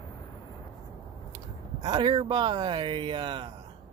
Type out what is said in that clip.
Out here by